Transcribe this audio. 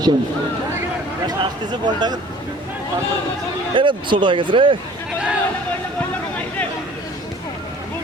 আসতেছে বলটা। এরে ছোট হয়ে গেছে রে।